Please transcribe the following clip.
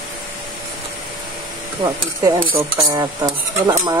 Iwak pitik and dompet. Enak.